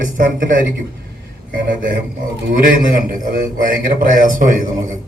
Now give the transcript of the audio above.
അടിസ്ഥാനത്തിലായിരിക്കും അങ്ങനെ അദ്ദേഹം ദൂരെ നിന്ന് കണ്ട് അത് ഭയങ്കര പ്രയാസമായി നമുക്ക്.